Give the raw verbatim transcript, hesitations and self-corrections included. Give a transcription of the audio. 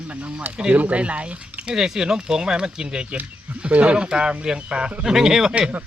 มันน้องหน่อย กินน้ำกัน หลาย นี่ได้ซื้อนมผงมาให้มันกินเดี๋ยวกิน ไปยัง ต้องตามเลี้ยงปลาไม่ไงไว้